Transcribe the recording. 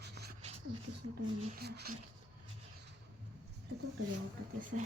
Ek is nie by my. Dit ook raak, dit is.